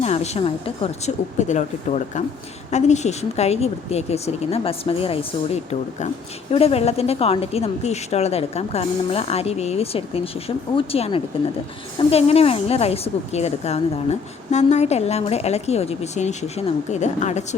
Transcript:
ആവശ്യമായിട്ട് കുറച്ച് ഉപ്പ് ഇതിലോട്ട് ഇട്ട് കൊടുക്കാം. അതിനുശേഷം കഴുകി വൃത്തിയാക്കി വെച്ചിരിക്കുന്ന ബസ്മതി റൈസ് കൂടി ഇട്ട് കൊടുക്കാം. ഇവിടെ വെള്ളത്തിന്റെ ക്വാണ്ടിറ്റി നമുക്ക് ഇഷ്ടമുള്ളത് എടുക്കാം. കാരണം നമ്മൾ അരി വേവിച്ചെടുത്തതിന് ശേഷം ഊറ്റിയാണ് എടുക്കുന്നത്. നമുക്ക് എങ്ങനെ വേണമെങ്കിലും റൈസ് കുക്ക് ചെയ്തെടുക്കാവുന്നതാണ്. നന്നായിട്ട് എല്ലാം കൂടെ ഇളക്കി യോജിപ്പിച്ചതിന് ശേഷം നമുക്ക് ഇത് അടച്ച്